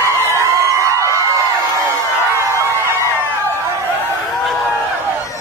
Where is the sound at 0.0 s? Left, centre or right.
Right.